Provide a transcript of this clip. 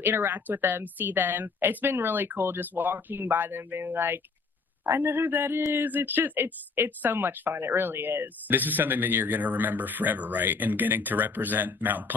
Interact with them, see them. It's been really cool just walking by them, being like, I know who that is. It's so much fun. It really is. This is something that you're going to remember forever, right? And getting to represent Mount